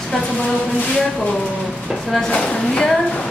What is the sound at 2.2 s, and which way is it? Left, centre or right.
Speech, centre.